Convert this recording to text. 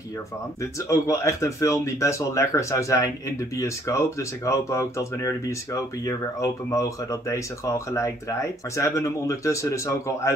Hiervan. Dit is ook wel echt een film die best wel lekker zou zijn in de bioscoop. Dus ik hoop ook dat wanneer de bioscopen hier weer open mogen, dat deze gewoon gelijk draait. Maar ze hebben hem ondertussen dus ook al.